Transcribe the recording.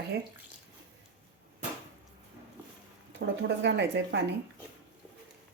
आहे. थोडं थोडंच घालायचं आहे पाणी.